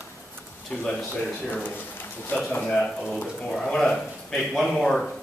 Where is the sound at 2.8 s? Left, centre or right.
Centre.